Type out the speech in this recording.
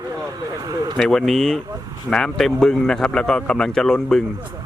ในวันนี้น้ำเต็มบึงนะครับ แล้วก็กำลังจะล้นบึง